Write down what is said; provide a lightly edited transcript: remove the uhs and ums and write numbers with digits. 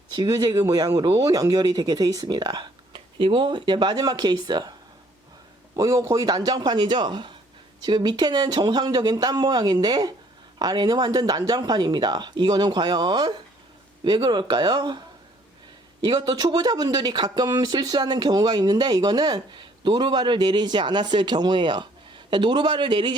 지그재그 모양으로 연결이 되게 돼 있습니다. 그리고 이제 마지막 케이스. 뭐 이거 거의 난장판이죠? 지금 밑에는 정상적인 땀 모양인데 아래는 완전 난장판입니다. 이거는 과연 왜 그럴까요? 이것도 초보자분들이 가끔 실수하는 경우가 있는데 이거는 노루발을 내리지 않았을 경우에요. 노루발을 내리지